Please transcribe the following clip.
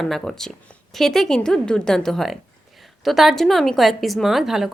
রান্না করছি। খেতে কিন্তু দুর্দান্ত হয়। তো তার জন্য আমি কয়েক পিস মাছ ভালো।